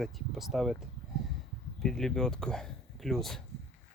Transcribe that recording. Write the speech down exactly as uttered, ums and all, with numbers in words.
Поставити під лебедку клюз.